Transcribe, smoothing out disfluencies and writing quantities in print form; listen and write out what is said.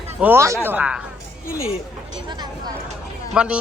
โอ้ย อีหลี วันนี้